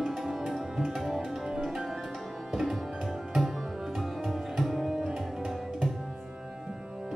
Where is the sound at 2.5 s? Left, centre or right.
Centre.